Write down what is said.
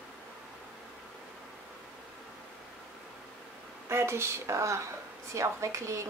Werde ich sie auch weglegen.